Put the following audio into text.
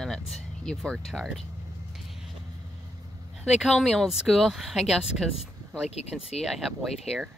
Minutes. You've worked hard. They call me old school, I guess, because, like you can see, I have white hair.